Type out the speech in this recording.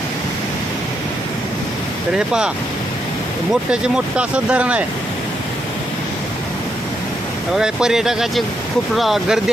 तर हे पहा, मोठ्याचे मोठं असं धरण आहे. हे बघा, हे पर्यटकाची खूप गर्दी.